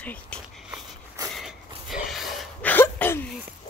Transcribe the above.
Rigtigt.